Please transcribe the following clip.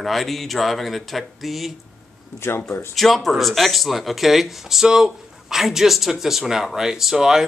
An IDE drive, I'm going to detect the jumpers. Jumpers, excellent, okay. So I just took this one out, right? So I